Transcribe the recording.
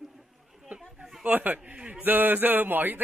Ôi, giờ mỏi.